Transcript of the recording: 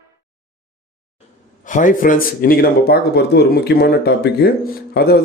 Hi friends, இன்றைக்கி நம்ம பார்க்க போகிறது ஒரு முக்கியமான டாப்பிக்கு. அதாவது